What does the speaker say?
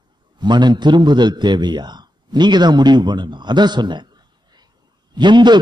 மனம் திரும்புதல் தேவையா? நீங்க தான் முடிவு பண்ணணும். அதான் சொன்னேன், எந்த